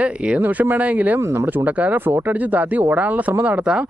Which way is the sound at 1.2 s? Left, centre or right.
Right.